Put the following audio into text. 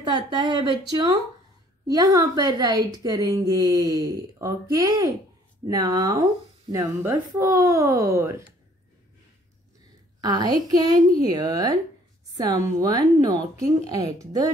आता है बच्चों, यहाँ पर राइट करेंगे। Okay, now number 4. I can hear someone knocking at the